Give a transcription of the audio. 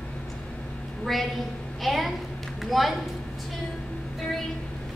Ready, and 1, 2, 3.